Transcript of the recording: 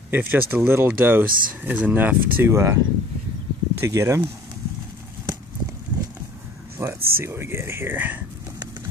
If just a little dose is enough to get them. Let's see what we get here.